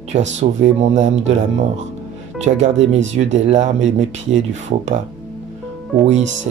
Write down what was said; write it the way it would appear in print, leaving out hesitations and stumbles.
Tu as sauvé mon âme de la mort. Tu as gardé mes yeux des larmes et mes pieds du faux pas. Oui,